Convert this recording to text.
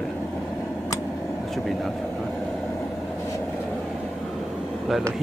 That should be enough, huh? Let the